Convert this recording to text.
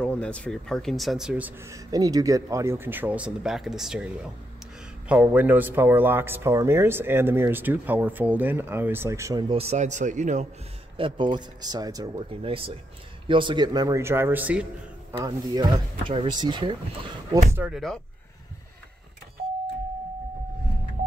And that's for your parking sensors, and you do get audio controls on the back of the steering wheel. Power windows, power locks, power mirrors, and the mirrors do power fold in. I always like showing both sides so that you know that both sides are working nicely. You also get memory driver's seat on the driver's seat here. We'll start it up.